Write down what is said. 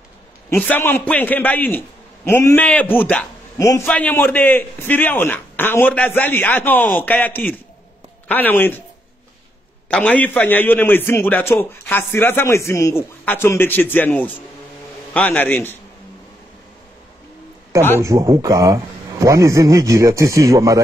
Msamwa mpwenke mbaini, mummeye Buda, mumfanye morde Firauna, morde Azali, ano, kayakiri. Hana mwende. Tamwahifanya iyo ne Mwezi Mungu datso, hasira za Mwezi Mungu, atso mbekishedziani wozo. Hana rende. Tamba ujua huka, wami zini hijiri atisijua mara.